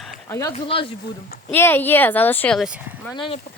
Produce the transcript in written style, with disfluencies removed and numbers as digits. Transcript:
А як залазити будемо? Є, залишилось. Мене не.